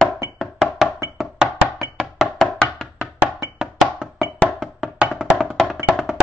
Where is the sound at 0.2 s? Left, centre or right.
Right.